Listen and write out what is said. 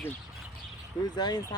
তুই যাই।